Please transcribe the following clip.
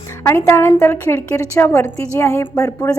आणि त्यानंतर खिडकीच्या वरती जी आहे भरपूर.